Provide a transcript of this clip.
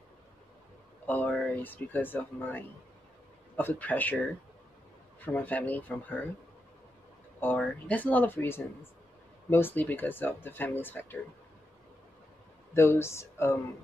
Or it's because of the pressure from my family, from her, or there's a lot of reasons, mostly because of the family's factor. Those